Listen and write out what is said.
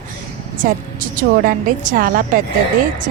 Church చూడండి, చాలా పెద్దది.